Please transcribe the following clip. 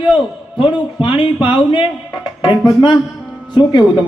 થોડું પાણી પાવને. બેન પદ્મા, શું કેવું તમારું?